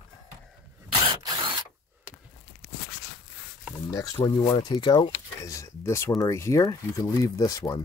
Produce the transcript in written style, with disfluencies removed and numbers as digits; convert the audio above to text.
The next one you want to take out is this one right here. You can leave this one.